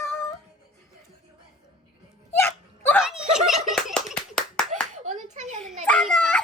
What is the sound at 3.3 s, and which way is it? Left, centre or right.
Clapping, centre.